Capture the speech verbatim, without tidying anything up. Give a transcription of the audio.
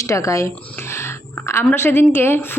টাকায়। আমরা সেদিনকে।